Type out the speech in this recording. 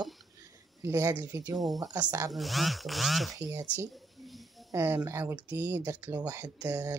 اللي هذا الفيديو هو أصعب نهار دوزته في حياتي مع ولدي. درت له واحد.